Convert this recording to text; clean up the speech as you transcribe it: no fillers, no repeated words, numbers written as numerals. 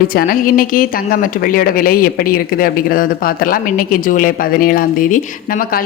Channel. இன்னைக்கு தங்கம் மற்றும் வெள்ளியோட விலை எப்படி இருக்குது அப்படிங்கிறத வந்து பார்த்துடலாம். இன்னைக்கு ஜூலை 17ஆம் தேதி நம்ம 1/4